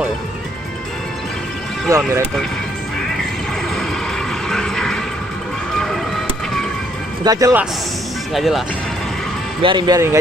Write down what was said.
Ya. Ya, Miracle. Nggak jelas, nggak jelas. Biarin, biarin, nggak.